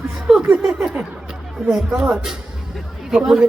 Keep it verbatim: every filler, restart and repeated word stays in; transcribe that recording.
โอ้แม่ก็ขอบคุณนะ